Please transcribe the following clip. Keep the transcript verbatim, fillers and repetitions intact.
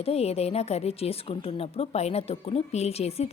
ఏదైనా కర్రీ చేసుకుంటున్నప్పుడు పైన తొక్కును పీల్ చేసి.